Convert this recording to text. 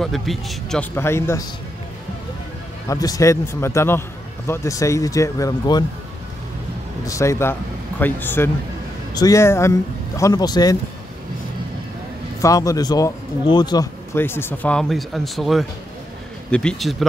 Got the beach just behind us. I'm just heading for my dinner. I've not decided yet where I'm going. I'll decide that quite soon. So yeah, I'm 100% family resort, loads of places for families in Salou. The beach is brilliant.